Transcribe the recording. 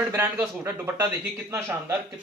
Brand का suit है, दुपट्टा देखिए कितना शानदार।